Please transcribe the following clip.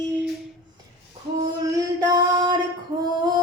খোলদার।